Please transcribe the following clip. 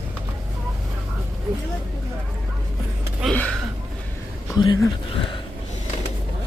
കുറേ നടക്കണം.